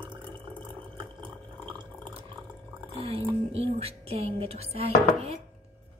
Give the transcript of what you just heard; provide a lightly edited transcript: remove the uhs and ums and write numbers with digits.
За, энэ хүртлээ ингэж усаа хийгээд.